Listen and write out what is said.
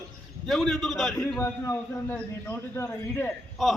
దేవుని ఎందుకు దారి? డబ్బులు ఇవ్వాల్సిన అవసరం లేదు, నీ నోటి ద్వారా ఈడే.